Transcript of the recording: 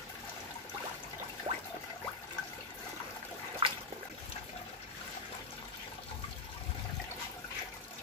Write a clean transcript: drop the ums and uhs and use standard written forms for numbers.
(no speech)